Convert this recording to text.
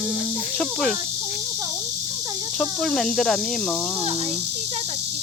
촛불. 청류가 엄청 달렸다. 촛불 맨드라미 뭐. 이거 아니 치자다.